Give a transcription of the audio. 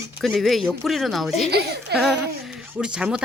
근데 왜 옆구리로 나오지? 우리 잘못.